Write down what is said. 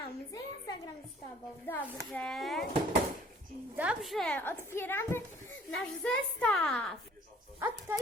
Ja zagram z tobą. Dobrze. Dobrze, otwieramy nasz zestaw. Oto.